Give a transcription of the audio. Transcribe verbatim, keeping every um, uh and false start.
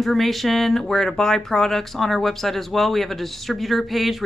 Information, where to buy products on our website as well. We have a distributor page where